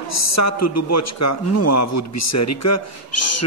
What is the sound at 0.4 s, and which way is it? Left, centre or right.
A man's voice, left.